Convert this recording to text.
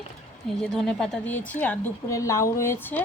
এই যে ধনে পাতা দিয়েছি, আর দুপুরে লাউ রয়েছে।